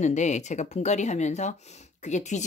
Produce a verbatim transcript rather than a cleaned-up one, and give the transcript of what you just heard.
제가 분갈이 하면서 그게 뒤집.